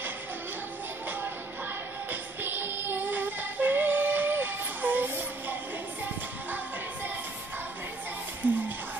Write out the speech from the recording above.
The most important part is being a princess. A princess, a princess, a princess.